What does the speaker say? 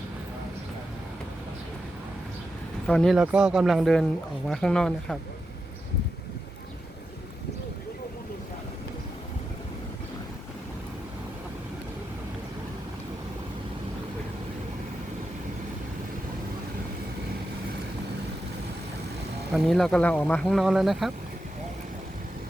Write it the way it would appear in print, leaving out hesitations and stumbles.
ตอนนี้เราก็กำลังเดินออกมาข้างนอกนะครับ ตอนนี้เรากำลังออกมาข้างนอกแล้วนะครับ